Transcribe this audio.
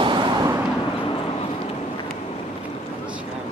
(no speech)